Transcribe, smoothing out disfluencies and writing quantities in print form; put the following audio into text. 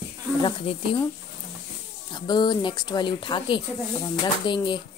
रख देती हूँ। अब नेक्स्ट वाली उठा के अब हम रख देंगे।